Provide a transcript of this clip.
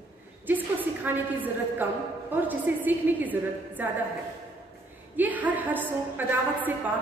जिसको सिखाने की ज़रूरत कम और जिसे सीखने की ज़रूरत ज़्यादा है। ये हर हर्सों अदावत से पाक।